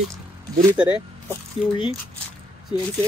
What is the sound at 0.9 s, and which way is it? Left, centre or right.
Speech, centre.